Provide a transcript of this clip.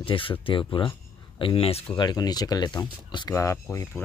देख सकते हो पूरा। अभी मैं इसको गाड़ी को नीचे कर लेता हूँ, उसके बाद आपको ये पूरा।